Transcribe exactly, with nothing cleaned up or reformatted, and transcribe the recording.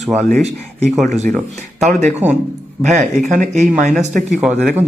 চুয়াল্লিশ equal to zero. তাহলে দেখুন ভাইয়া, এখানে এই মাইনাসটা কি করা যায়? দেখুন।